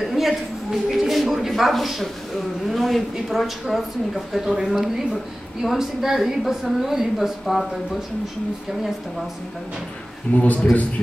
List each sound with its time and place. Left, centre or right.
0.1 s a woman's voice: centre
10.4 s speech: left